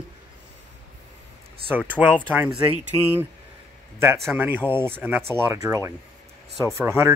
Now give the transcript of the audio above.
So 12 times 18, that's how many holes, and that's a lot of drilling. So for 100.